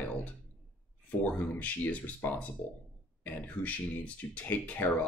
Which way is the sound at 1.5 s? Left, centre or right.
Left.